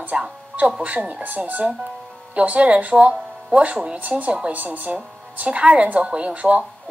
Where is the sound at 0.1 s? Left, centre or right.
Right.